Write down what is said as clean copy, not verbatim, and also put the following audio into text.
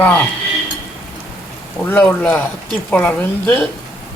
உள்ள உள்ள அத்திப்பழம் வெந்து.